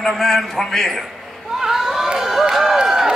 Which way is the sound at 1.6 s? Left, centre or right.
Centre.